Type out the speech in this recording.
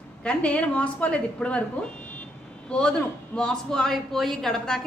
కానీ నేను మోసపోలేదు ఇప్పటి వరకు, పోదును మోసపోయి గడప దాకా.